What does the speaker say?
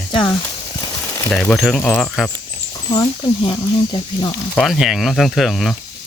จ้า ได้บ่ถึงอ้อครับ ค้อนเพิ่นแห้งแห้งจ้ะพี่น้อง ค้อนแห้งเนาะทั้งเทิงเนาะ